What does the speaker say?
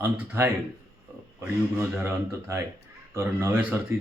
અંત થાય, કળિયુગનો જ્યારે અંત થાય ત્યારે નવેસરથી.